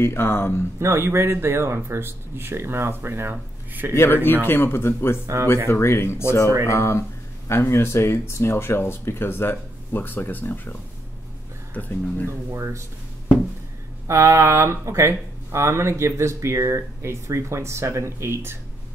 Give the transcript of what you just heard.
No, you rated the other one first. You shut your mouth right now. Shut your dirty Yeah, but you mouth. came up with the rating. so What's the rating? I'm gonna say snail shells because that looks like a snail shell. The thing on there. The worst. Okay. I'm gonna give this beer a 3.78.